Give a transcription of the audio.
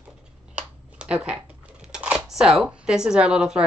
Okay, so this is our little fleur.